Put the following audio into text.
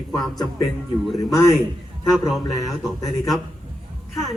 ความจำเป็นอยู่หรือไม่ ถ้าพร้อมแล้วตอบได้เลยครับ ค่ะ